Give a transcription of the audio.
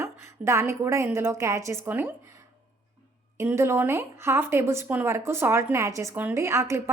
దాన్ని కూడా ఇందులోకి యాడ్ చేసుకొని ఇందులోనే half table spoon వరకు సాల్ట్ని యాడ్ చేసుకోండి. ఆ క్లిప్.